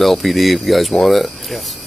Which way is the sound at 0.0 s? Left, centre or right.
Centre.